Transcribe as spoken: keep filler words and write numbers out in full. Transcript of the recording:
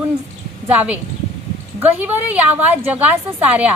जावे. गहिवर यावा जगास साऱ्या.